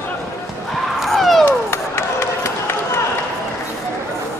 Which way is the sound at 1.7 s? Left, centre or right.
Left.